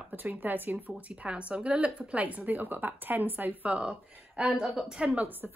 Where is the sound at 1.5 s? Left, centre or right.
Right.